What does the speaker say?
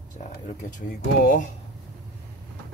자, 이렇게 조이고.